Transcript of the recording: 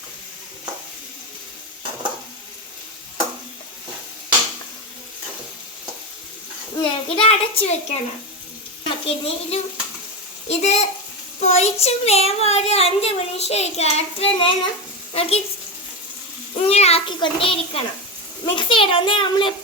ഞങ്ങൾക്കിത് അടച്ചു വെക്കണം. നമുക്കിനി ഇത് പൊരിച്ച് വേവ ഒരു 5 നിമിഷം അത്ര നേരം നമുക്ക് ഇങ്ങനെ ആക്കിക്കൊണ്ടേയിരിക്കണം. മിക്സ് ചെയ്യണം. നമ്മൾ.